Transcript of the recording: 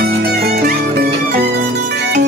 (no speech)